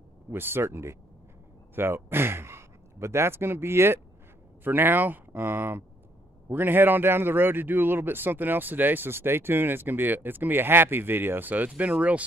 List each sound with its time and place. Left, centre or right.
0.3 s a man's voice: right